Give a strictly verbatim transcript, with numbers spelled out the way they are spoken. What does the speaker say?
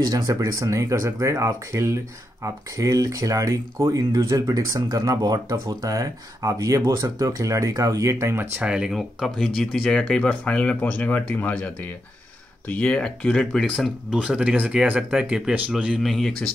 इस ढंग से प्रिडिक्शन नहीं कर सकते। आप खेल आप खेल खिलाड़ी को इंडिविजुअल प्रिडिक्शन करना बहुत टफ होता है। आप ये बोल सकते हो खिलाड़ी का ये टाइम अच्छा है, लेकिन वो कब ही जीती जाएगा। कई बार फाइनल में पहुंचने के बाद टीम हार जाती है। तो ये एक्यूरेट प्रिडिक्शन दूसरे तरीके से किया जा सकता है। केपी एस्ट्रोलॉजी में ही एक सिस्टम।